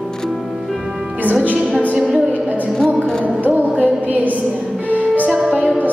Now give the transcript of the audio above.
И звучит над землей одинокая, долгая песня. Всяк поет о